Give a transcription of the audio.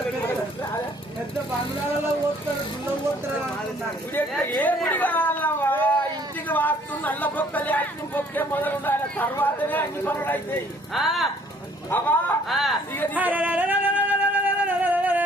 పెద్ద బంగ్లాలలో పోతారు, గుళ్ళో పోతారు అనుకున్నాను. గుడి ఎక్కడ? ఏ గుడి కావాలవ్వా? ఇంటికి వాస్తు నల్ల బొక్కలే అగ్ని బొక్కే మొదలు ఉండాలి, తర్వాతనే అన్ని పనులు అవుతాయి. అవా ఇక.